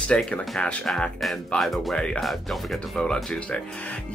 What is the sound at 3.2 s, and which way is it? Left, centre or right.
Speech, centre.